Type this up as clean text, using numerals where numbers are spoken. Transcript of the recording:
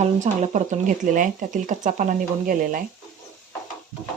घालून चांगलं परतून घेतलेलं आहे. त्यातील कच्चापणा निघून गेलेला आहे.